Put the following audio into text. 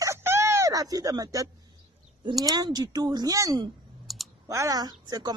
La fille de ma tête. Rien du tout, rien. Voilà, c'est comme